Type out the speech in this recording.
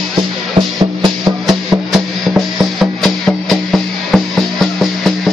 (no speech)